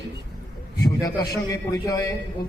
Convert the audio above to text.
সুজাতার সঙ্গে পরিচয়।